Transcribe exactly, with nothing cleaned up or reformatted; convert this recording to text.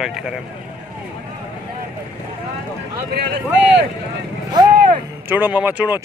करें। चुनो मामा चुनो।